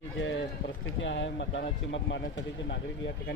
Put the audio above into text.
जे परिस्थिती आहे मतदानाची, मत मारण्यासाठी जे नागरिक या ठिकाणी.